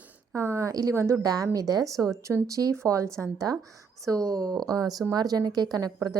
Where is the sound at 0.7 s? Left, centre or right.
Right.